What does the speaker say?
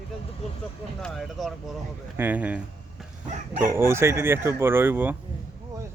এটা তো গোল চক্কর না, এটা তো অনেক বড় হবে। হ্যাঁ হ্যাঁ, তো ও সাইডে দিয়ে একটু বড় হইব।